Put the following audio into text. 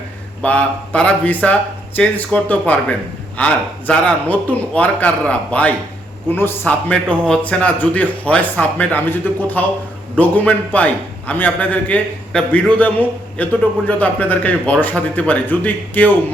বা তারা visa change করতে পারবেন। আর যারা নতুন ওয়ার্কাররা ভাই, কোনো সাবমিট হচ্ছে না, যদি হয় সাবমিট, আমি যদি কোথাও ডকুমেন্ট পাই, আমি আপনাদেরকে একটা ভিডিও দেবো। এতটুকু পর্যন্ত আপনাদেরকে আমি ভরসা দিতে পারি। যদি কেউ